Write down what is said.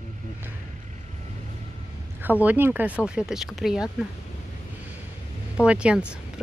Холодненькая салфеточка, приятно. Полотенце.